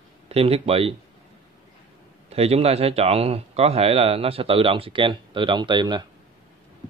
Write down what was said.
Thêm thiết bị. Thì chúng ta sẽ chọn, có thể là nó sẽ tự động scan, tự động tìm nè.